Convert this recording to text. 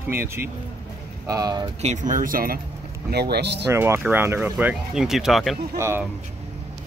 Comanche. Came from Arizona. No rust. We're gonna walk around it real quick. You can keep talking.